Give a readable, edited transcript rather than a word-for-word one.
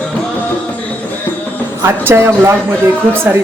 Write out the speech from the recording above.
आजच्या या व्लॉगमध्ये खूप सारी.